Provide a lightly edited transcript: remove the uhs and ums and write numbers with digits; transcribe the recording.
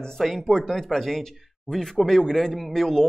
Isso aí é importante pra gente. O vídeo ficou meio grande, meio longo.